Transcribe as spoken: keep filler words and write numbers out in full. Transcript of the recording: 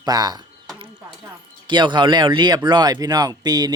ป่า เกี่ยวเขาวแล้วเรียบร้อยพี่น้องปี